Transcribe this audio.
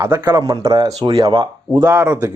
அதக்களம் பண்ணுற சூர்யாவா? உதாரணத்துக்கு.